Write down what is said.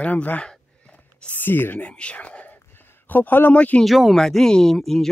و سیر نمی‌شم. خب حالا ما که اینجا اومدیم، اینجا.